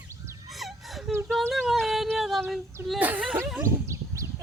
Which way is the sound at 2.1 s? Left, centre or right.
Centre.